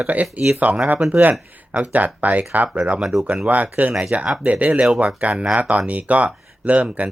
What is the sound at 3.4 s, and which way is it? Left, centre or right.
Speech, right.